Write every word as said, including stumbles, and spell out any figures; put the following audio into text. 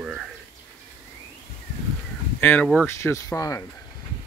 And it works just fine.